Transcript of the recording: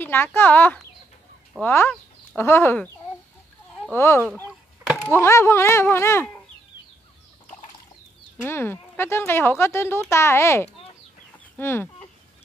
Nã có. Ủa? Ồ. Vâng á, vâng nè, vâng nè. Ừ, cái tên cây hổ cái tên tú ta ấy. Ừ.